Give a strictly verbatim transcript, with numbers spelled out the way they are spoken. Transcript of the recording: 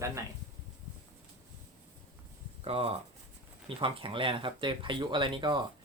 ด้านใน ก็ มีความแข็งแรงนะครับ เจอพายุอะไรนี่ก็